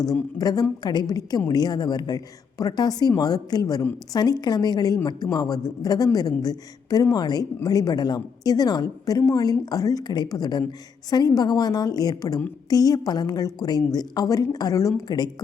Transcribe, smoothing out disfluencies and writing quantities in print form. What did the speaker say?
விரதம் கடைபிடிக்க முடியாதவர்கள் புரட்டாசி மாதத்தில் வரும் சனிக்கிழமைகளில் மட்டுமாவது விரதமிருந்து பெருமாளை வழிபடலாம். இதனால் பெருமாளின் அருள் கிடைப்பதுடன் சனி பகவானால் ஏற்படும் தீய பலன்கள் குறைந்து அவரின் அருளும் கிடைக்கும்.